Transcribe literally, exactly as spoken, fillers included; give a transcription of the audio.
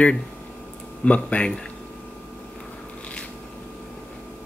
Mukbang.